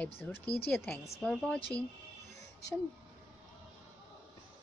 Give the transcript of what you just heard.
ज़रूर कीजिए। Thanks for watching.